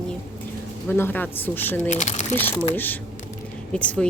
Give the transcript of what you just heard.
Виноград сушений кишмиш від своєї.